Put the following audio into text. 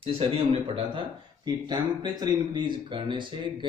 जैसे अभी हमने पढ़ा था कि टेम्परेचर इंक्रीज करने से।